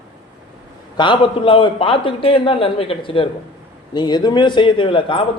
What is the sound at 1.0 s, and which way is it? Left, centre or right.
A man's voice, left.